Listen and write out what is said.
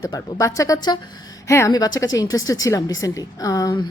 পারবো। বাচ্চা কাচ্চা, হ্যাঁ, আমি বাচ্চা কাচ্চা ইন্টারেস্টেড ছিলাম রিসেন্টলি।